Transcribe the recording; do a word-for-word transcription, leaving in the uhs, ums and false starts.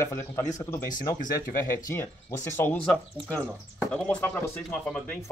Fazer com talisca, tudo bem. Se não quiser, tiver retinha, você só usa o cano. Ó. Eu vou mostrar pra vocês de uma forma bem fácil.